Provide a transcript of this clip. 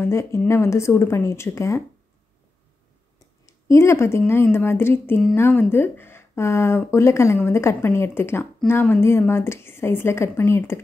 வந்து எண்ணெய் வந்து சூடு பண்ணிகிட்ருக்கேன். இதில் பார்த்திங்கன்னா இந்த மாதிரி தின்னாக வந்து உருளைக்கிழங்கு வந்து கட் பண்ணி எடுத்துக்கலாம். நான் வந்து இந்த மாதிரி சைஸில் கட் பண்ணி எடுத்துக்கிட்டேன்.